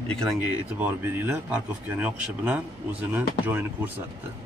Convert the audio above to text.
Ekranga e'tibor beringlar, парковка ni yoqishi bilan o'zini joyini ko'rsatdi.